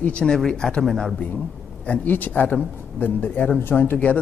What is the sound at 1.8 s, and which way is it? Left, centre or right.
A man's voice, left.